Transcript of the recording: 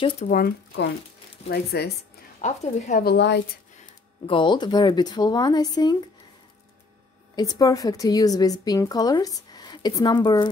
Just one cone, like this. After we have a light gold, very beautiful one, I think. It's perfect to use with pink colors. It's number